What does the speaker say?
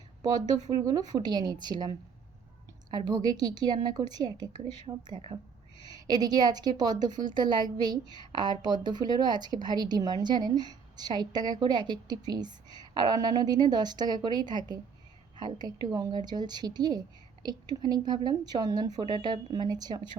পদ্ম ফুলগুলো ফুটিয়ে নিচ্ছিলাম। আর ভোগে কী কী রান্না করছি এক এক করে সব দেখাবো। এদিকে আজকে পদ্ম ফুল তো লাগবেই, আর পদ্ম ফুলেরও আজকে ভারী ডিমান্ড জানেন, 60 টাকা করে এক একটি পিস, আর অন্যান্য দিনে 10 টাকা করেই থাকে। হালকা একটু গঙ্গার জল ছিটিয়ে একটুখানি ভাবলাম চন্দন ফোঁটাটা মানে।